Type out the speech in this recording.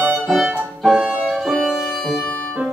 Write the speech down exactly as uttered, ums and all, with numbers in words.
(no speech)